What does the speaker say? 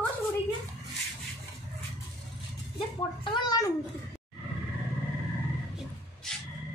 കുടിക്കും. ഇത് പൊട്ടവെള്ളാണ്.